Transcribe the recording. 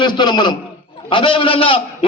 ఇస్తున్నాం మనం. అదే విధంగా.